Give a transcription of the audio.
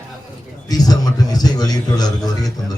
Teaser மற்றும் இசை வெளியீட்டு விழாவிற்கு வருகை தந்துள்ள.